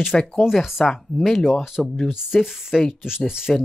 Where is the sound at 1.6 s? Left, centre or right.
Centre.